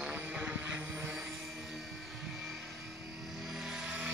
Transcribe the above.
(no speech)